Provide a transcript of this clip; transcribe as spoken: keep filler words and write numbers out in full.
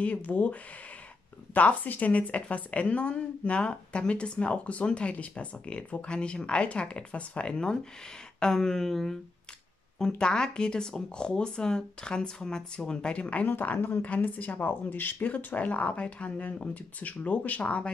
Wo darf sich denn jetzt etwas ändern, ne, damit es mir auch gesundheitlich besser geht? Wo kann ich im Alltag etwas verändern? Ähm, und da geht es um große Transformation. Bei dem einen oder anderen kann es sich aber auch um die spirituelle Arbeit handeln, um die psychologische Arbeit.